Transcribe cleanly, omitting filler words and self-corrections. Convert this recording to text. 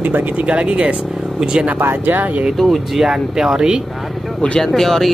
Dibagi tiga lagi guys. Ujian apa aja? Yaitu ujian teori. Ujian teori.